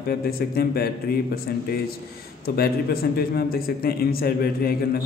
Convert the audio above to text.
पे आप देख सकते हैं बैटरी परसेंटेज। तो बैटरी परसेंटेज में आप देख सकते हैं inside battery icon.